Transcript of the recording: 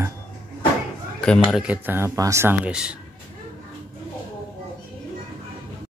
Oke, mari kita pasang guys.